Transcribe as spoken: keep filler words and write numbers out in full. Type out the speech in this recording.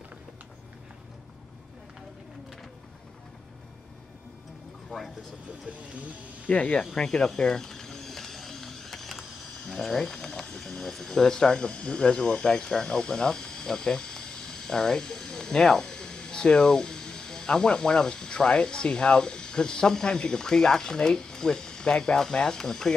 Crank this up to fifteen. Yeah, yeah, crank it up there. All right. And oxygen reservoir. So that's starting, the reservoir bag starting to open up. Okay. All right. Now, so I want one of us to try it, see how, because sometimes you can pre-oxygenate with bag valve mask, and the pre.